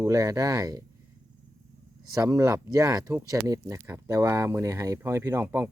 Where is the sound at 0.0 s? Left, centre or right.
Right.